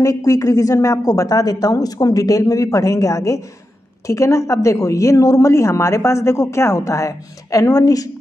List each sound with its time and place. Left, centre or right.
0.0 s a woman's voice: left